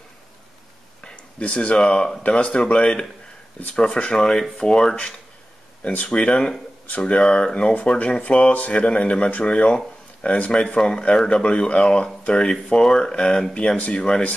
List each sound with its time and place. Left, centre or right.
1.0 s speech: left; by 4.9 s centre
5.9 s speech: left
13.7 s speech: left